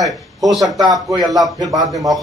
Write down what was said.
है। हो सकता है आपको अल्लाह फिर बाद में मौका।